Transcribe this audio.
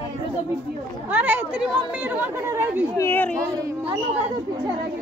अरे तेरी मम्मी वहाँ खड़े रहेगी, ये रही। पीछे रहेगी।